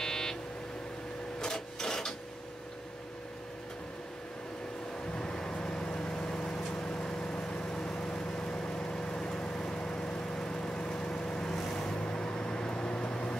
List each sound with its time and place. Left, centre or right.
0.0 s beep: centre
1.4 s printer: centre
5.1 s vehicle: centre
12.0 s vehicle: left